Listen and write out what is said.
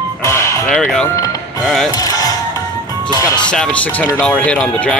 All right, there we go. All right. Just got a savage $600 hit on the Dragon.